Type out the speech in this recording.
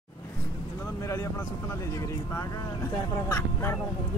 मतलब मेरे लिए अपना सुतना ले जाएगा पैर पर।